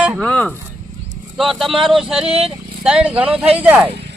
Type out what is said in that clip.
હા. તો તમારું શરીર ત્રણ ગણું થઈ જાય.